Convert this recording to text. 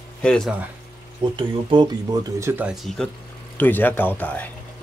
彼个啥，有队友保庇，无队友出代志，阁对一下交代。